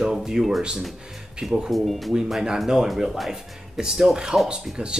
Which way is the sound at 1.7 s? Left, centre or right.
Centre.